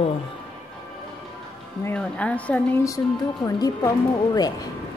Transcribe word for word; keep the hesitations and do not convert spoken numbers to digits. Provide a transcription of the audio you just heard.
Ngayon, asa na yung sundo ko? Hindi pa umuwi.